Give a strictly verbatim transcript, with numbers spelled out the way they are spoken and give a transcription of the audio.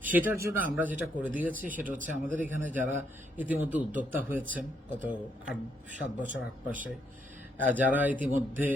সেটার জন্য আমরা যেটা করে দিয়েছি সেটা হচ্ছে আমাদের এখানে যারা ইতিমধ্যে উদ্যোক্তা হয়েছেন গত আট সাত বছর আট মাসে, যারা ইতিমধ্যে।